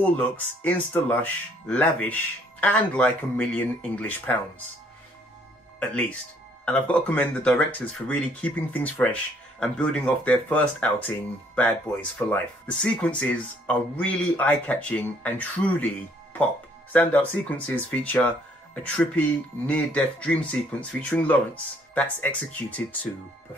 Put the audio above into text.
All looks insta-lush, lavish, and like a million English pounds. At least. And I've got to commend the directors for really keeping things fresh and building off their first outing, Bad Boys for Life. The sequences are really eye-catching and truly pop. Standout sequences feature a trippy, near-death dream sequence featuring Lawrence that's executed to